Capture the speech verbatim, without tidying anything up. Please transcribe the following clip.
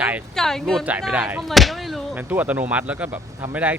จ่าย จ่ายเงิน รูดจ่ายไม่ได้ ทำไมก็ไม่รู้ มันตู้อัตโนมัติแล้วก็แบบทำไม่ได้